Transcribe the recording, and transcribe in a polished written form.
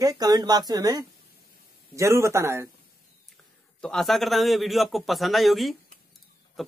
Comment box में हमें जरूर बताना है। तो आशा करता हूँ ये वीडियो आपको पसंद आई होगी। तो।